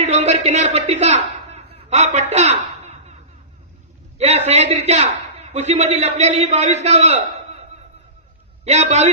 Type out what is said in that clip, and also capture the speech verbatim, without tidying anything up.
डोंगर किनारपट्टीचा हा पट्टा, या सह्याद्रीच्या कुशीमध्ये लपलेली ही बावीस गावं, या बावीस.